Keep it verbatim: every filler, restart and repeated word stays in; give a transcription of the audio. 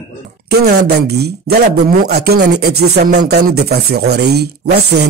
Kenga dangi jala bomu a kenga ni F C Samankanu défense xorei wa.